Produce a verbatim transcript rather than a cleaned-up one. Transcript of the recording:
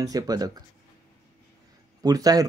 कांस्य पदक. पुढचा आहे.